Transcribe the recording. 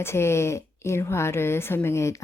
제 1화를 설명해.